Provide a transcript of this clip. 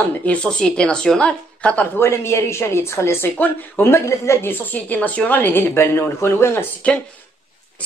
Une société nationale, xaṭer twalam Yarican yettxelliṣ-iken, u ma yella tella-d une société nationale di lbal-nwen kunwi asekken,